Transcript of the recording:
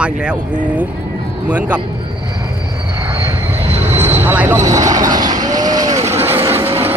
อีกแล้วโอ้โห เหมือนกับ อะไรล่องหน